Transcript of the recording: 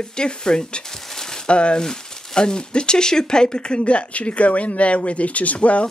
Different, and the tissue paper can actually go in there with it as well.